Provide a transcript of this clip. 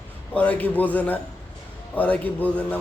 ওরা কি বোঝে না? ওরা কি বোঝে না?